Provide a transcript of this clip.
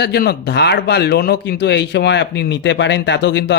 তার জন্য ধার বা লোনও কিন্তু এই সময় আপনি নিতে পারেন, তাতেও কিন্তু।